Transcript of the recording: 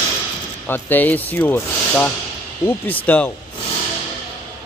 até esse outro, tá? O pistão.